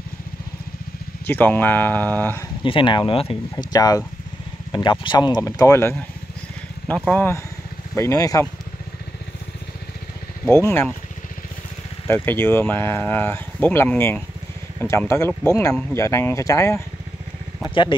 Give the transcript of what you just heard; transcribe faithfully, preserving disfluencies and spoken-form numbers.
Chứ còn à, như thế nào nữa thì phải chờ mình gọc xong rồi mình coi lại nó có bị nữa hay không. bốn năm từ cây dừa mà bốn mươi lăm ngàn mình trồng tới cái lúc bốn năm giờ đang cho trái á, nó chết đi.